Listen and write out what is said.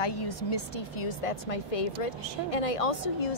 I use Mistyfuse, that's my favorite. Sure. And I also use